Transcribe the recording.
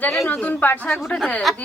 নতুন পাট শাক উঠেছে।